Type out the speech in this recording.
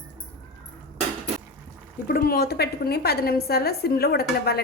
ఇప్పుడు మూత పెట్టుకుని 10 నిమిషాలు సిమ్లో ఉడకనివ్వాలి.